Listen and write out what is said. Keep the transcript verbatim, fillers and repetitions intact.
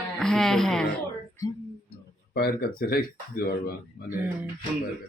হ্যাঁ হ্যাঁ। পায়ের কাছে রেখে দিতে পারবা, মানে পায়ের কাছে।